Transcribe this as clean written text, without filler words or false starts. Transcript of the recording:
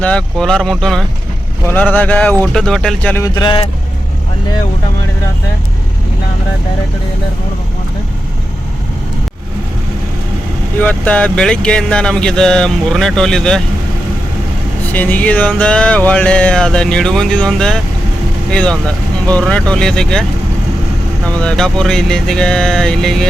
ಕೋಲಾರ ಮುಟ್ಟೋಣ. ಕೋಲಾರದಾಗ ಊಟದ ಹೋಟೆಲ್ ಚಾಲು ಇದ್ರೆ ಅಲ್ಲೇ ಊಟ ಮಾಡಿದ್ರೆ ಆತ, ಇಲ್ಲ ಅಂದ್ರೆ ಬೇರೆ ಕಡೆ ಎಲ್ಲಾರು ನೋಡ್ಬೇಕು ಮತ್ತೆ. ಇವತ್ತು ಬೆಳಿಗ್ಗೆಯಿಂದ ನಮಗಿದು ಮೂರನೇ ಟೋಲ್ ಇದೆ. ಸಿಂದಗಿದೊಂದು, ಒಳ್ಳೆ ಅದ ನಿಡಗುಂದಿದೊಂದು, ಇದೊಂದು ಮೂರನೇ ಟೋಲ್. ಇದಕ್ಕೆ ನಮ್ದು ಬಿಜಾಪುರ ಇಲ್ಲಿಗೆ.